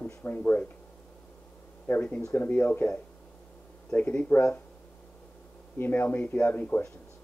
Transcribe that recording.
From spring break. Everything's going to be okay. Take a deep breath. Email me if you have any questions.